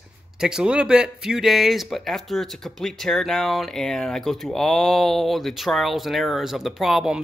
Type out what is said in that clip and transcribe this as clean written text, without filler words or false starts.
It takes a little bit, few days, but after it's a complete teardown and I go through all the trials and errors of the problems,